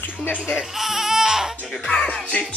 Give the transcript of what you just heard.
Chicken nugget. See?